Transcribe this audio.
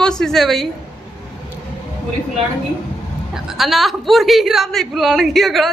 कोशिश है भाई। पूरी फुलाण की। ना, पूरी रात नहीं फुलाण की, अगला।